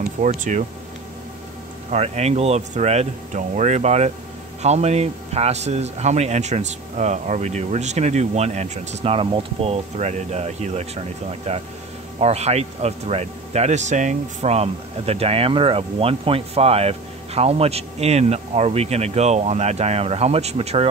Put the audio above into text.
142. Our angle of thread, don't worry about it. How many passes, how many entrants are we do? We're just going to do one entrance. It's not a multiple threaded helix or anything like that. Our height of thread, that is saying from the diameter of 1.5, how much in are we going to go on that diameter? How much material